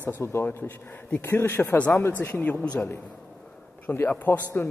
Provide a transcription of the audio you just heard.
Das so deutlich. Die Kirche versammelt sich in Jerusalem. Schon die Apostel.